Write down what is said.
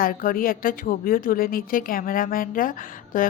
দাঁড় করিয়ে একটা ছবিও তুলে নিচ্ছে ক্যামেরাম্যানরা। তো।